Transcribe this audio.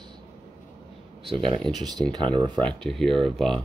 So we've got an interesting kind of refractor here of